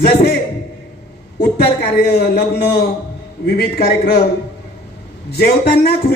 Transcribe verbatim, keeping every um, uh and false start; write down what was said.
जसे उत्तर कार्य, लग्न, विविध कार्यक्रम, जेवताना.